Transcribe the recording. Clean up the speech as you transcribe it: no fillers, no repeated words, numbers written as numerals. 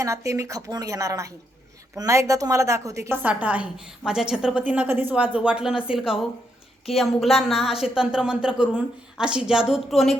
ना ते मी खपवून घेणार नाही. पुन्हा एकदा तुम्हाला दाखवते की साठा आहे. माझ्या छत्रपतींना कधीच वाटलं नसेल का हो की या मुघलांना असे तंत्रमंत्र करून अशी जादू टोणे.